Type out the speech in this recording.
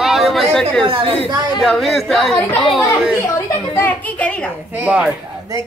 Yo pensé que sí. Ya viste, ay, no. Ahorita que estoy aquí, que diga. Bye.